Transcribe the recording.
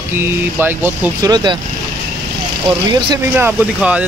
की बाइक बहुत खूबसूरत है और रियर से भी मैं आपको दिखा।